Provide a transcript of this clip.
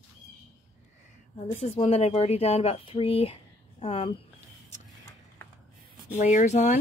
This is one that I've already done about 3 layers on.